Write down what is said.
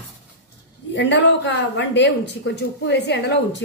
ఎండలో ఒక 1 డే ఉంచి, కొంచెం ఉప్పు వేసి ఎండలో ఉంచి.